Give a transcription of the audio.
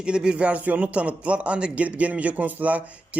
Şekilde bir versiyonunu tanıttılar. Ancak gelip gelmeyecek konusunda.